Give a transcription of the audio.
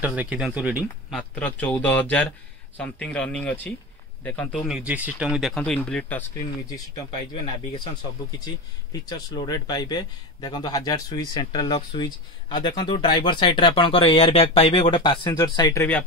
ଦେଖିଦିଅନ୍ତୁ reading, ମାତ୍ର 14,000 something running ଅଛି। ଦେଖନ୍ତୁ, ମ୍ୟୁଜିକ୍ ସିଷ୍ଟମ ଦେଖନ୍ତୁ, inbuilt touch screen music system ପାଇଯିବେ, ନାଭିଗେସନ ସବୁ କିଛି ଫିଚର୍ସ ଲୋଡେଡ୍ ପାଇବେ। ଦେଖନ୍ତୁ, hazard switch, central lock switch। ଆଉ ଦେଖନ୍ତୁ, ଡ୍ରାଇଭର ସାଇଡ୍ରେ ଆପଣଙ୍କର ଏୟାର ବ୍ୟାଗ୍ ପାଇବେ, ଗୋଟେ ପାସେଞ୍ଜର ସାଇଡ୍ରେ ବି।